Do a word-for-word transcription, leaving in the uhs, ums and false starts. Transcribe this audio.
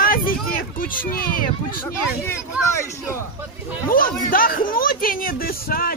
Тазики кучнее, кучнее. Куда еще? Ну, вдохнуть и не дышать.